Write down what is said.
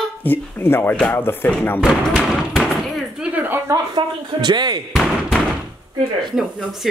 No, I dialed the fake number. It is David, I'm not fucking kidding. Jay! David. No, no, seriously.